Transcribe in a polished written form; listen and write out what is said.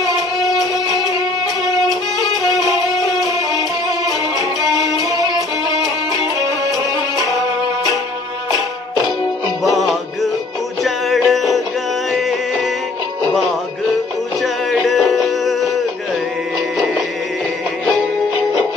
बाग उजड़ गए, बाग उजड़ गए।